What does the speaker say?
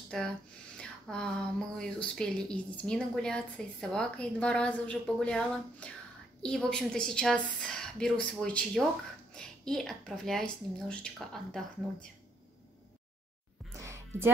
Что мы успели и с детьми нагуляться, и с собакой два раза уже погуляла. И, в общем-то, сейчас беру свой чаек и отправляюсь немножечко отдохнуть.